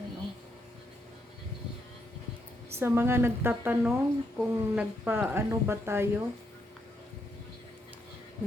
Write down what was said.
Ano. Sa mga nagtatanong kung nagpa-ano ba tayo.